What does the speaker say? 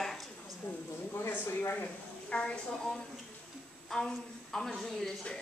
Go ahead, sweetie, right here. All right, so I'm a junior this year.